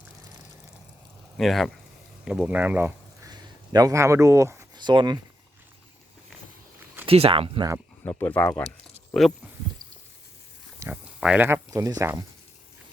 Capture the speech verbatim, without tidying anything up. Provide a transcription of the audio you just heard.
นี่นะครับ ระบบน้ำเรา เดี๋ยวพามาดูโซน ที่สามนะครับ เราเปิดวาล์วก่อนปึ๊บ ครับไปแล้วครับโซนที่สาม